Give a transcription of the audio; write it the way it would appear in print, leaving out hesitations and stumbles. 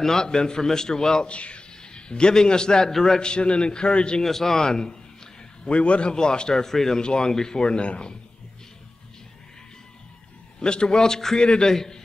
Not been for Mr. Welch giving us that direction and encouraging us on, we would have lost our freedoms long before now. Mr. Welch created a